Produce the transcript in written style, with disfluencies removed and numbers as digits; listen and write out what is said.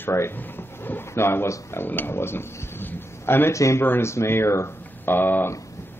Right. No, I wasn't. No, I wasn't. I met Dan Byrne as mayor.